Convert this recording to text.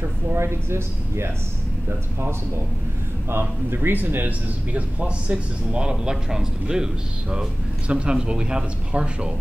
Tetrafluoride exist? Yes, that's possible. The reason is because +6 is a lot of electrons to lose. So sometimes what we have is partial.